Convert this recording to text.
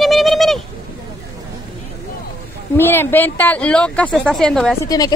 Miren, miren, miren, miren. Miren, venta loca se está haciendo, ve, así tiene que